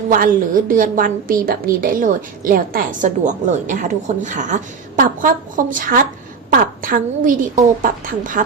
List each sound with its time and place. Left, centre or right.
0.1 s a woman's voice: right